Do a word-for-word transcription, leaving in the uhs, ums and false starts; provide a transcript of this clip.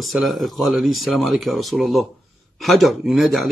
قال لي السلام عليك يا رسول الله. حجر ينادي عليه.